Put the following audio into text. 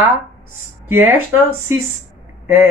esta se